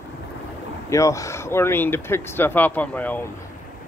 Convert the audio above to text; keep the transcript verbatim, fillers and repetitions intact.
You know, learning to pick stuff up on my own.